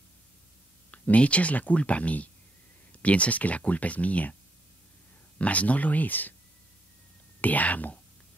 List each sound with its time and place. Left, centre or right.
0.9 s speech: left
5.4 s speech: left
7.4 s speech: left